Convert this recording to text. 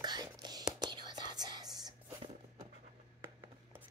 Good. Do you know what that says?